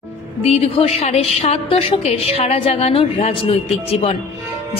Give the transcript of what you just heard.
দীর্ঘ 7.5 দশকের সাড়া জাগানোর রাজনৈতিক জীবন।